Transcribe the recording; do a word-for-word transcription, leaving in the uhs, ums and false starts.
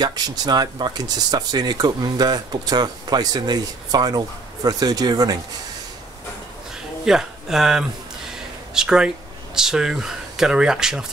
Action tonight, back into Staff Senior Cup and uh, booked a place in the final for a third year running. Yeah, um, it's great to get a reaction off.